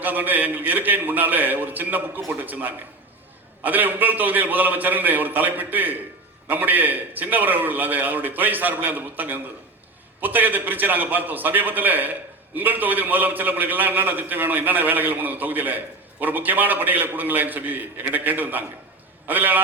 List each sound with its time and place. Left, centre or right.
0.0 s a man's voice: right